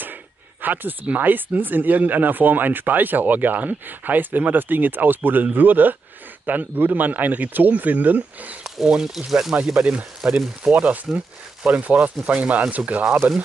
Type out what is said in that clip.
Hat es meistens in irgendeiner Form ein Speicherorgan. Heißt, wenn man das Ding jetzt ausbuddeln würde, dann würde man ein Rhizom finden. Und ich werde mal hier bei dem vordersten, vor dem vordersten fange ich mal an zu graben.